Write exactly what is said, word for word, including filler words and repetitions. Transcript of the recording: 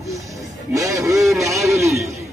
मैं हूँ महाबली।